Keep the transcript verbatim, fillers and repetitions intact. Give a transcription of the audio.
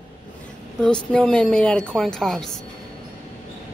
Little snowman made out of corn cobs.